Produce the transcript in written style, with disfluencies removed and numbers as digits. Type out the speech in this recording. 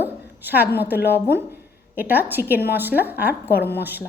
স্বাদ মতো লবণ, এটা চিকেন মশলা আর গরম মশলা।